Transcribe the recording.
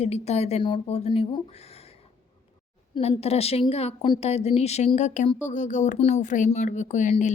ಹಿಡಿತಾ ಇದೆ, ನೋಡ್ಬೋದು ನೀವು. ನಂತರ ಶೇಂಗಾ ಹಾಕ್ಕೊಳ್ತಾ ಇದ್ದೀನಿ. ಶೇಂಗಾ ಕೆಂಪಗಾಗೋವರೆಗೂ ನಾವು ಫ್ರೈ ಮಾಡಬೇಕು ಎಣ್ಣೆಲಿ.